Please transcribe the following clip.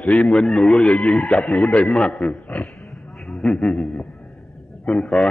สีเหมือนหนูจะยิ่งจับหนูได้มาก มันขอ